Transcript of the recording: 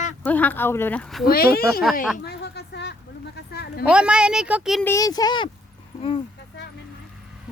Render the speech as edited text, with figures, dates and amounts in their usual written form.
เฮ้ย หักเอาเลยนะ เว้ย เฮ้ย ไม้หัวกะซะ บ่รู้มากะซะ โอ้ย ไม้อันนี้ก็กินดีแซ่บ กะซะแม่นไหม